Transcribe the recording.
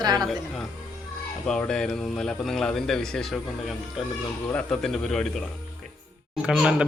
അപ്പോൾ അവിടെ ആയിരുന്നു ഇന്നലെ. അപ്പോൾ നിങ്ങൾ അതിന്റെ വിശേഷമൊക്കെ ഒന്ന് കണ്ടിട്ട് എന്നിട്ട് നമുക്ക് ഇവിടെ അത്തത്തിന്റെ പരിപാടി തുടങ്ങാം. ഓക്കെ. കണ്ണന്റെ.